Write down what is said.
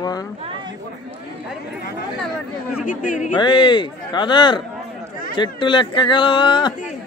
కాదర్ చెట్టు లెక్కగలవా?